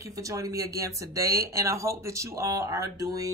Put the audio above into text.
Thank you for joining me again today, and I hope that you all are doing